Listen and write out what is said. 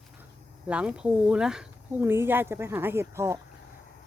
หลังภูนะพรุ่งนี้ย่าจะไปหาเห็ดเพาะ